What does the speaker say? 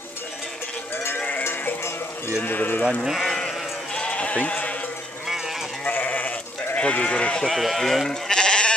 The end of the Rebaño, I think. Probably got a shepherd at the end.